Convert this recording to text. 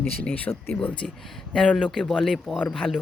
জিনিস নেই, সত্যি বলছি। যেন লোকে বলে পর ভালো।